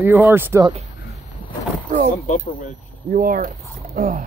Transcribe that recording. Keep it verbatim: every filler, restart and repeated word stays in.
You are stuck. I'm bumper wedged. You are. Ugh.